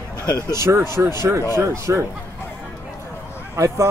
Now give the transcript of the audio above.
Sure. I thought.